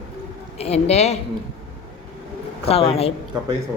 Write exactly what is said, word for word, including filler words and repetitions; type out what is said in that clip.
എന്റെ സവാളയും. കപ്പയും.